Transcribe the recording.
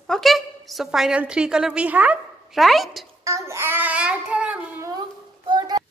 Okay, so final three color we have, right?